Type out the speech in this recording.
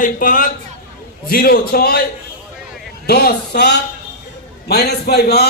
5 0 6 10 7 -5।